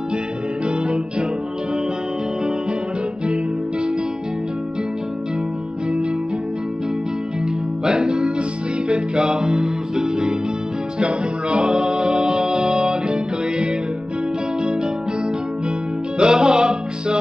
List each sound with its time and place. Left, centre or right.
0.7 s music: right
7.8 s music: right
11.0 s music: right
16.2 s music: right